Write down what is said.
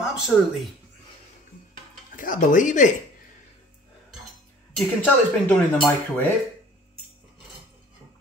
Absolutely, I can't believe it. You can tell it's been done in the microwave.